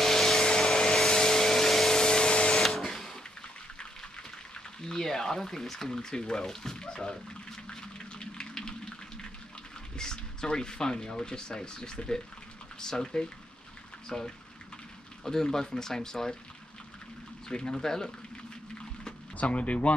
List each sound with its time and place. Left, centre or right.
0.0 s vacuum cleaner: centre
2.0 s vacuum cleaner: centre
2.6 s printer: centre
4.8 s speech: centre
7.7 s a sound: centre
9.9 s speech: centre
17.5 s speech: centre
19.3 s speech: left